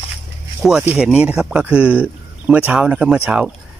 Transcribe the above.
ขั้วที่เห็นนี้นะครับก็คือเมื่อเช้านะครับเมื่อเช้า